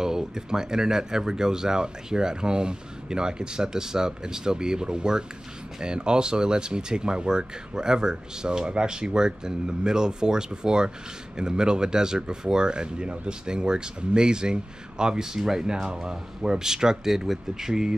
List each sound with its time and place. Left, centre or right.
0.0 s speech: centre